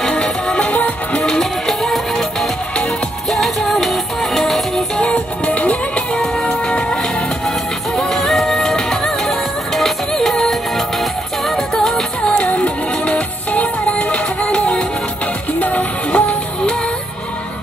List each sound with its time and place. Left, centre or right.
0.5 s music: left
1.2 s music: centre
3.3 s music: centre
5.0 s music: left
7.4 s music: centre
12.4 s music: left
14.1 s music: left
16.1 s music: left